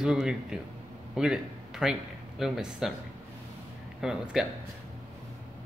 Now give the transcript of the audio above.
What we're gonna do. We're gonna prank Little Miss Summer. Come on, let's go.